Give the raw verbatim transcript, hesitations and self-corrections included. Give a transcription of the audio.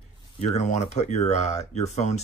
You're gonna wanna put your, uh, your phone